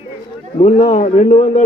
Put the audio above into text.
మొన్న 200.